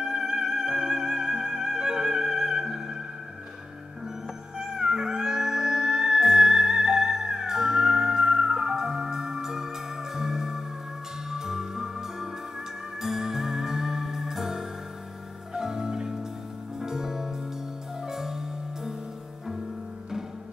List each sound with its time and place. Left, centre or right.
0.0 s music: centre
4.6 s music: centre